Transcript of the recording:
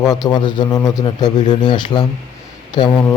আবার তোমাদের জন্য নতুন একটা ভিডিও নিয়ে আসলাম। কেমন?